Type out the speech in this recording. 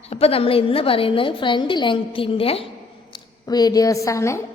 അപ്പോൾ നമ്മൾ ഇന്ന് പറയുന്നത് ഫ്രണ്ട് ലെങ്തിന്റെ വീഡിയോസാണ്.